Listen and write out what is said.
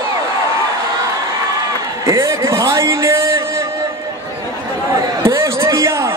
एक भाई ने पोस्ट किया।